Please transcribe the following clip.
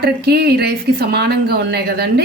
వాటర్కి రైస్కి సమానంగా ఉన్నాయి కదండి.